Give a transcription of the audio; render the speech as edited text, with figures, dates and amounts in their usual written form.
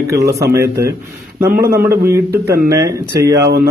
ഉള്ള സമയത്ത് നമ്മൾ നമ്മുടെ വീട്ടിൽ തന്നെ ചെയ്യാവുന്ന